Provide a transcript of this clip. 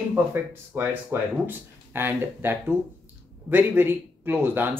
Imperfect square square roots, and that too very, very close. The answer.